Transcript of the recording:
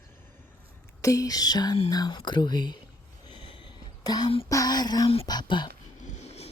Тиша навкруги. Там парам папа.